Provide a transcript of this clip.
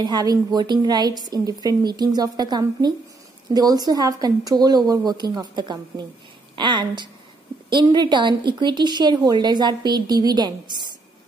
Having voting rights in different meetings of the company. They also have control over working of the company. And in return, equity shareholders are paid dividends.